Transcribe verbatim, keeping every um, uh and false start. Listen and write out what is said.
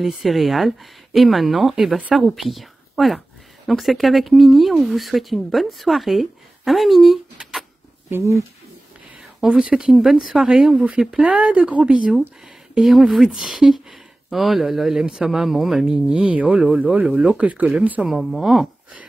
Les céréales. Et maintenant, eh ben, ça roupille. Voilà. Donc c'est qu'avec Mini, on vous souhaite une bonne soirée. Ah ma Mini? Mini. On vous souhaite une bonne soirée, on vous fait plein de gros bisous. Et on vous dit... Oh là là, elle aime sa maman, ma Mini. Oh là là là là, qu'est-ce qu'elle aime sa maman.